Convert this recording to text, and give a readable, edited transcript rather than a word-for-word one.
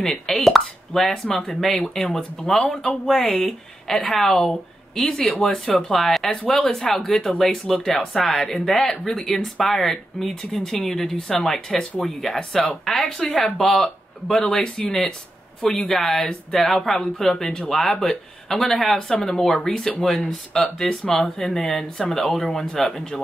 Unit 8 last month in May and was blown away at how easy it was to apply, as well as how good the lace looked outside, and that really inspired me to continue to do sunlight tests for you guys. So I actually have bought Buttalace units for you guys that I'll probably put up in July, but I'm gonna have some of the more recent ones up this month and then some of the older ones up in July.